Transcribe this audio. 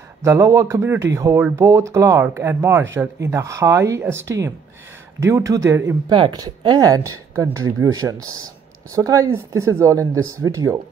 The Iowa community hold both Clark and Marshall in a high esteem due to their impact and contributions. So guys, this is all in this video.